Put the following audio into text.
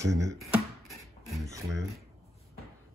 Tinted and clear.